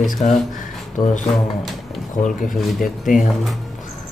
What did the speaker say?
इसका। तो दोस्तों खोल के फिर भी देखते हैं हम।